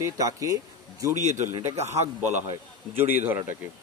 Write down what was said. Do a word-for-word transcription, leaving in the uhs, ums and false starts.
তাকে জড়িয়ে ধরলেন। এটাকে হাগ বলা হয়, জড়িয়ে ধরাটাকে।